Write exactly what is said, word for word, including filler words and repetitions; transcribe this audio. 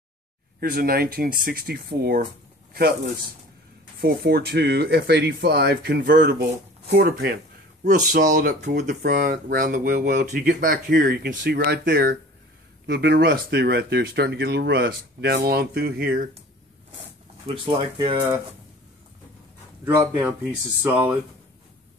Here's a nineteen sixty-four Cutlass four four two F eighty-five convertible quarter panel. Real solid up toward the front, around the wheel well. Till you get back here, you can see right there, a little bit of rust there right there, starting to get a little rust down along through here. Looks like uh, drop down piece is solid.